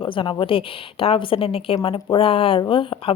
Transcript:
জনাব দেই। তাৰপিছত এনেকৈ মানে পূৰা আৰু।